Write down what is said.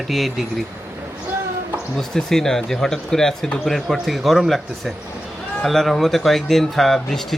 38 degree. বুঝতেছি না যে হঠাৎ করে আজকে দুপুরের পর থেকে গরম লাগতেছে। আল্লাহর রহমতে কয়েকদিন বৃষ্টি।